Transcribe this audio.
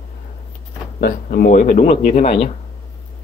Đây, mồi phải đúng được như thế này nhé.